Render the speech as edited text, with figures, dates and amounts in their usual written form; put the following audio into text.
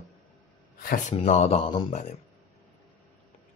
xəsm nadanım mənim.